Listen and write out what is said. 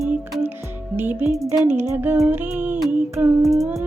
Coal, నీ బిడ్డ నిలగౌరీ coal.